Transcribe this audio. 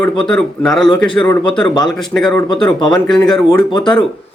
ఓడిపోతారు, నారా లోకేష్ గారు ఓడిపోతారు, బాలకృష్ణ గారు ఓడిపోతారు, పవన్ కళ్యాణ్ గారు ఓడిపోతారు.